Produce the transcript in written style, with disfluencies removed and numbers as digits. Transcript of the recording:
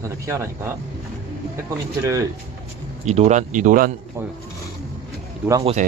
피하라니까. 페퍼민트를 이 노란 곳에.